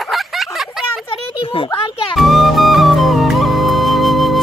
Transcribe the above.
Answer थी मुंह फाड़ के।